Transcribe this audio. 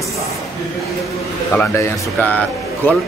Kalau Anda yang suka golf.